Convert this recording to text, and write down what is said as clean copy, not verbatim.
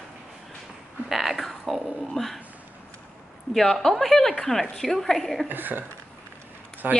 Back home. You all, oh, my hair look kind of cute right here. So